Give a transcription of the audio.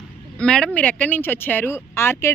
Madam, మీరు ఎక్కడి నుంచి వచ్చారు? ఆర్కే.